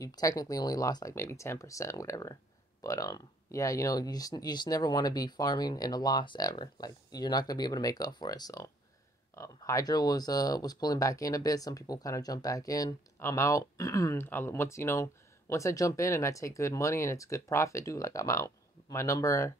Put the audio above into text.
You technically only lost like maybe 10%, whatever. But yeah, you know, you just never want to be farming in a loss ever. Like, you're not gonna be able to make up for it. So Hydra was pulling back in a bit. Some people kind of jump back in. I'm out. Once I jump in and I take good money and it's good profit, dude, like, I'm out. My number.